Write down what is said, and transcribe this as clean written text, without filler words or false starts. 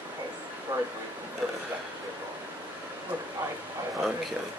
Okay.